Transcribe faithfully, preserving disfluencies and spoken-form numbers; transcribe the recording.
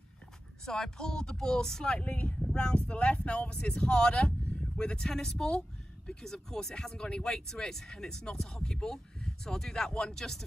So I pulled the ball slightly round to the left. Now obviously it's harder with a tennis ball because of course it hasn't got any weight to it and it's not a hockey ball. So I'll do that one just to